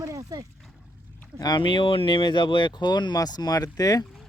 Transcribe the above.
আমিও নেমে যাব এখন মাছ মারতে।